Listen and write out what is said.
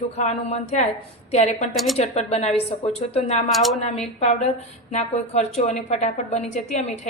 ખાવાનું મન થાય ત્યારે પણ તમે ઝટપટ બનાવી શકો છો. તો ના માવો, ના મિલ્ક પાવડર, ના કોઈ ખર્ચો અને ફટાફટ બની જતી આ મીઠાઈ.